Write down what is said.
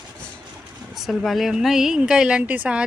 అసలు భలే ఉన్నాయి. ఇంకా ఇలాంటి.